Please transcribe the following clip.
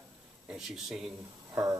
And she's seen her.